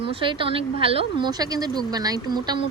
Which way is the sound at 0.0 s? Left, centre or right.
Centre.